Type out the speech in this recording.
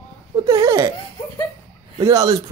What the heck? Look at all this.